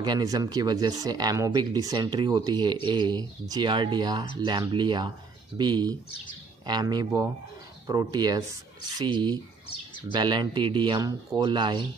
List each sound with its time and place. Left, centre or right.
0.0 s speech: centre